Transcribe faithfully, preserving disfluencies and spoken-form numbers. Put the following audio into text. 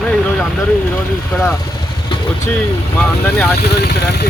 ఈరోజు అందరూ ఈరోజు ఇక్కడ వచ్చి మా అందరినీ ఆశీర్వదించడానికి.